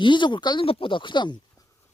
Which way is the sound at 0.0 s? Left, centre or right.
Left.